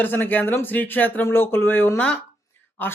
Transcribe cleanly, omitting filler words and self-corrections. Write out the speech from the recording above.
దర్శన కేంద్రం శ్రీక్షేత్రంలో కొలువై ఉన్న.